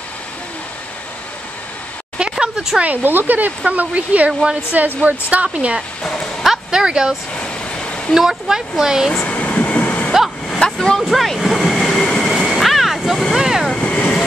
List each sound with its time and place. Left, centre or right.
2.1 s a sound: centre
2.8 s speech: right
4.3 s a woman's voice: centre
4.7 s speech: right
6.4 s speech: centre
7.3 s vehicle: centre
8.1 s a woman's voice: centre
9.1 s vehicle: centre
10.5 s a sound: centre
11.1 s waves: centre
13.4 s vehicle: centre
13.7 s vehicle: centre